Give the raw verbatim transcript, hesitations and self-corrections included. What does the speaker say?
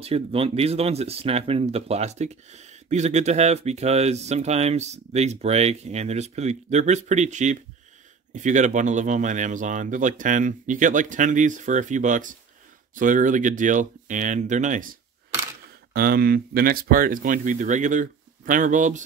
Here, these are the ones that snap into the plastic. These are good to have because sometimes these break and they're just pretty, they're just pretty cheap. If you get a bundle of them on Amazon, they're like ten. You get like ten of these for a few bucks. So they're a really good deal and they're nice. Um, the next part is going to be the regular primer bulbs.